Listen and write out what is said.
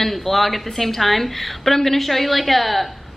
And vlog at the same time, but I'm gonna show you like a